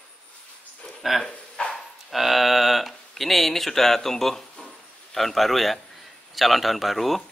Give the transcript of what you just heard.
Nah, ini sudah tumbuh daun baru ya, calon daun baru.